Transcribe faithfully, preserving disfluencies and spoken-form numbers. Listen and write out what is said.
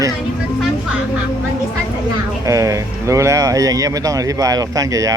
อันนี้มันสั้นกว่าค่ะ มันมีสั้นกับยาว เออ รู้แล้วไอ้อย่างเงี้ยไม่ต้องอธิบายหรอกสั้นกับยาว